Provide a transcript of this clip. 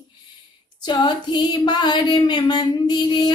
चौथी बार में मंदिर।